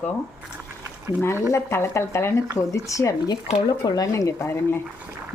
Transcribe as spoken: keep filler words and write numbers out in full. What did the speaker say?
நல்லா தலை தலை தலைன்னு கொதிச்சு அப்படியே கொல கொலன்னு இங்கே பாருங்களேன்.